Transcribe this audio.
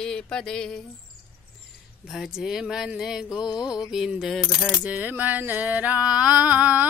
पदे। भज मन गोविंद भज मन राम।